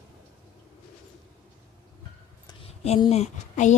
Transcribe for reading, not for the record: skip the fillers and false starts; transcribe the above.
என்ன? ஐயா.